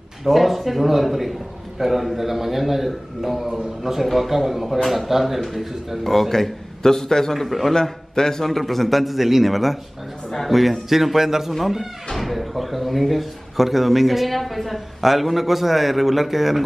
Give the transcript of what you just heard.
Dos y uno del PRI. Pero el de la mañana no se llevó a cabo, a lo mejor en la tarde el que hizo usted. Ok. Entonces ustedes son, hola, ustedes son representantes del INE, ¿verdad? Muy bien. ¿Sí nos pueden dar su nombre? Jorge Domínguez. Jorge Domínguez. ¿Alguna cosa irregular que hayan